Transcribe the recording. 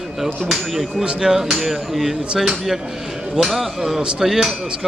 Тому що є і кузня, є і цей об'єкт, вона стає, скажімо,